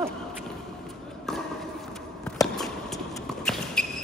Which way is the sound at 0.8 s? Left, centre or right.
Centre.